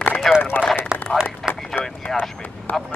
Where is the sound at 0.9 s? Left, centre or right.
Centre.